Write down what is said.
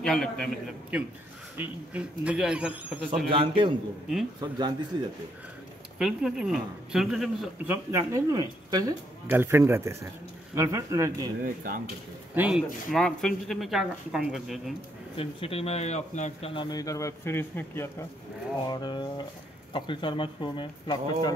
क्या लगता है, मतलब क्यों मुझे ऐसा पता चला है सब जानते हैं उनको। हम्म? सब जानते इसलिए जाते हैं। फिल्म सिटी में? हाँ। फिल्म सिटी में सब जानते हैं तुम्हें? कैसे? गर्लफ्रेंड रहते सर। गर्लफ्रेंड रहते हैं? नहीं, काम करते हैं। नहीं, वहाँ फिल्म सिटी में क्या काम करते हो तुम? फिल्म सिटी में अपना क्या नाम है, इधर वेब सीरीज में किया था और कपिल शर्मा शो में, लाफ्टर।